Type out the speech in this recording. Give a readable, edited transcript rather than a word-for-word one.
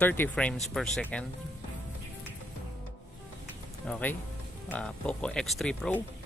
30 frames per second. Okay, Poco X3 Pro.